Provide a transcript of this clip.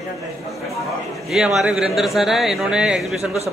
ये हमारे वीरेंद्र सर हैं, इन्होंने एग्जीबिशन को।